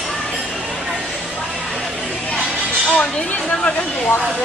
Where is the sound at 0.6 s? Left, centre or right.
Centre.